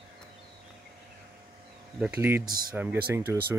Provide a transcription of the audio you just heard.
That leads, I'm guessing, to the swimming